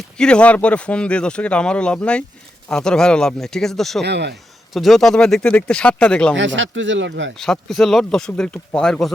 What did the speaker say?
বিক্রি হওয়ার পরে ফোন দিয়ে দর্শক, এটা আমারও লাভ নাই, আতর ভাইয়েরও লাভ নাই, ঠিক আছে দর্শক? হ্যাঁ ভাই। তো যেহেতু আতর ভাই দেখতে দেখতে 7টা দেখলাম আমরা। হ্যাঁ, 7 পিসের লট ভাই। 7 পিসের লট। দর্শকদের একটু পায়ের গঠন।